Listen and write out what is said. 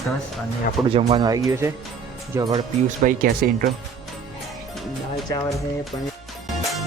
10 અને આપણું જમવાનું આવી ગયું છે. જો આપણે પિયુષભાઈ કહેશે ઇન્ટ્રો. दाल चावल है, पनीर.